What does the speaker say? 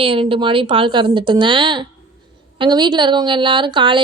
ரெண்டு மாடையும் பால் கறந்துட்டு இருந்தேன். எங்கள் வீட்டில் இருக்கவங்க எல்லோரும் காலை.